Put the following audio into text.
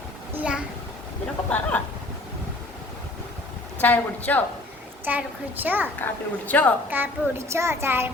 ഇല്ല. ഇതിനൊക്കെ പറ. ചായ കുടിച്ചോ? ചായ കുടിച്ചോ? കാപ്പി കുടിച്ചോ? കാപ്പി കുടിച്ചോ? ചായ.